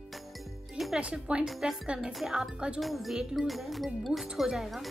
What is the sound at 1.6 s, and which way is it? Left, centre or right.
Speech, centre.